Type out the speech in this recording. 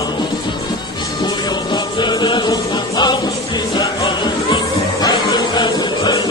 Bu yolda döner olmaz, namus bize.